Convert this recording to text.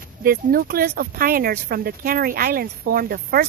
This nucleus of pioneers from the Canary Islands formed the first